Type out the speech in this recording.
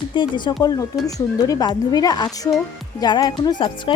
যে সকল নতুন সুন্দরী বান্ধবীরা আছো, যারা এখনও সাবস্ক্রাইব